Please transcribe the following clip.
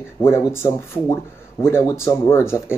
whether with some food, whether with some words of